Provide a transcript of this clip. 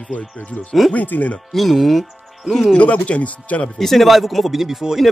Before, Julius. Where you learn am? Me no. No. You never go China before. He say never even come up for Benin before. He never.